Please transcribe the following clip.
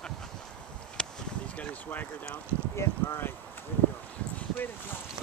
He's got his swagger down? Yeah. All right, way to go. Way to go.